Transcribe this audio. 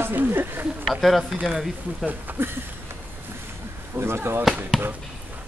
A teraz ideme vyskúšať. Ty máš to ľahšie, čo?